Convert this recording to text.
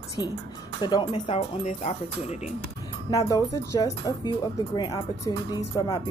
15th. So don't miss out on this opportunity. Now, those are just a few of the grant opportunities for my